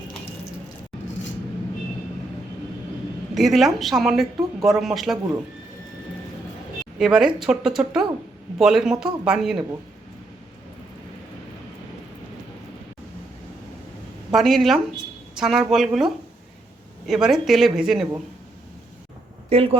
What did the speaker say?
দিয়ে দিলাম সামান্য একটু গরম মশলা গুঁড়ো। এবারে ছোট্ট ছোট্ট বলের মতো বানিয়ে নেব। বানিয়ে নিলাম ছানার বলগুলো। এবারে তেলে ভেজে নেব। তেল।